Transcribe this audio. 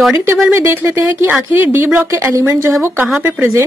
Periodic table में देख लेते हैं कि आखिर डी ब्लॉक के एलिमेंट जो है वो कहाँ पे प्रेजेंट।